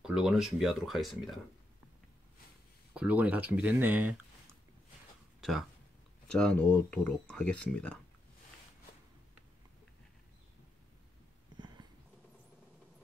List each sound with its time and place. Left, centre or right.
0.0 s speech: centre
2.9 s speech: centre
5.4 s speech: centre
11.5 s a sound: centre